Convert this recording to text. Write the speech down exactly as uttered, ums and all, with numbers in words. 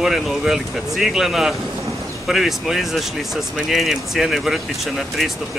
Otvoreno Velika Ciglana. Prvi smo izašli sa smanjenjem cijene vrtića na tristo.